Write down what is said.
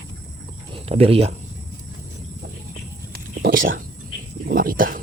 Aberya. Pang isa. Hindi ko makita.